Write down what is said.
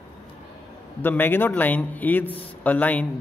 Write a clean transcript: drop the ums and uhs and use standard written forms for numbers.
The Maginot Line is a line